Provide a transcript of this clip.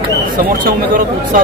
समोरच्या उमेदवारात उत्साह.